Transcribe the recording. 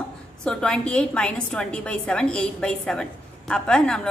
So 28 minus 20 by 7, 8 by 7. அப்போ நம்மளோட